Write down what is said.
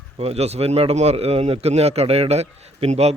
ഇപ്പോൾ Josephine madam നിൽക്കുന്ന ആ കടയുടെ പിൻഭാഗം.